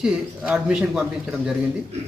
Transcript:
అడ్మిషన్కి పంపించడం జరిగింది.